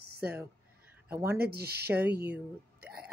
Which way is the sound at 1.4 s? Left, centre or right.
Right.